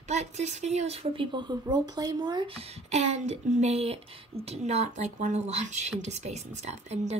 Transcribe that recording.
But this video is for people who roleplay more and may not like want to launch into space and stuff and